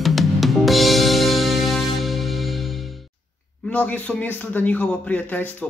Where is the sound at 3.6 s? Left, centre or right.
Left.